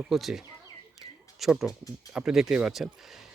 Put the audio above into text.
কচি, ছোট, আপনি দেখতেই পাচ্ছেন।